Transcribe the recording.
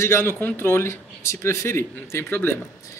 Ligar no controle, se preferir, não tem problema.